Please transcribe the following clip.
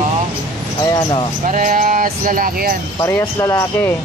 Ayan o. Parehas lalaki yan. Parehas lalaki.